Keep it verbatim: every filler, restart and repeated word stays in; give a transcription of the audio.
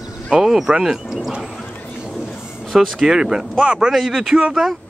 Oh, Brandon. So scary, Brandon. Wow, Brandon, you did two of them?